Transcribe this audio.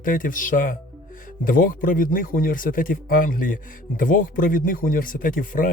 США, двох провідних університетів Англії, двох провідних університетів Франції.